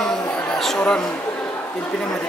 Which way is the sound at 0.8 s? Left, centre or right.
Centre.